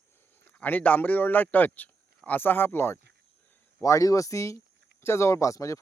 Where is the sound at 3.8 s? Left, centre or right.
Left.